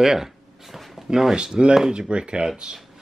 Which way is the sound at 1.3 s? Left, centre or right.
Right.